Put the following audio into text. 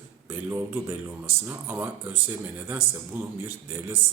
Belli oldu belli olmasına ama ÖSYM nedense bunun bir devlet